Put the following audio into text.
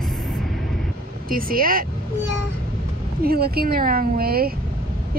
Do you see it? Yeah. You're looking the wrong way.